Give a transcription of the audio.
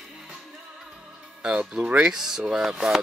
Blu-rays. So I bought